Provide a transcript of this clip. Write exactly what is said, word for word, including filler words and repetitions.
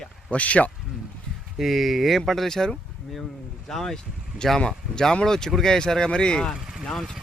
వర్ష. ఈ ఏం పంటలు వేశారు? మేము జామ వేసాం. జామ. జామలో చిక్కుడుకాయ వేశారుగా మరి? జామ.